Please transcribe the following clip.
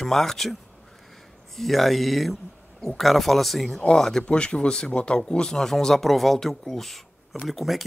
Hotmart, e aí o cara fala assim, ó, depois que você botar o curso, nós vamos aprovar o teu curso. Eu falei, como é que